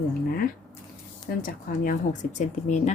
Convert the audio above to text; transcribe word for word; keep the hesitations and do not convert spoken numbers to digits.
ลืองนะ เริ่มจากความยาว หกสิบเซนติเมตรนะ